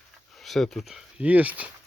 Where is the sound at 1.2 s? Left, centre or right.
Right.